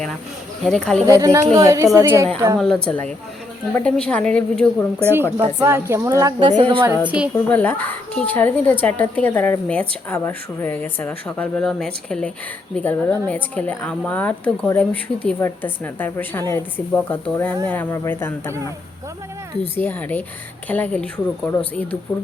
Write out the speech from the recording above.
না। হেরে খালি গায়ে দেখলে হের তো লজ্জা নাই, আমার লজ্জা লাগে। বাট আমি শানের ভিডিও গরম করে করতেছিলাম। কেমন লাগতেছে তোমার? দুপুরবেলা ঠিক 3:30 4টার থেকে তার ম্যাচ আবার শুরু হয়ে গেছে। সকালবেলাও ম্যাচ খেলে, বিকালবেলাও ম্যাচ খেলে। আমার তো ঘরে আমি শুইতেই পারতেছি না। তারপরে শানের দিছি বকা, তোরে আমি আর আমার বাড়িতে আনতাম না, তুই যে হারে খেলাখেলি শুরু করস এই দুপুর।